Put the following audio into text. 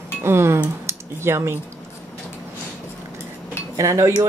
Yummy. And I know you